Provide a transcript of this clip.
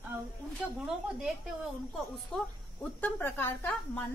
उनके गुणों को देखते हुए उनको उसको उत्तम प्रकार का माना।